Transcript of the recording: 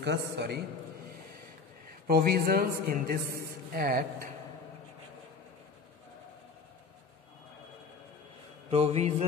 Sorry, provisions in this act, provision.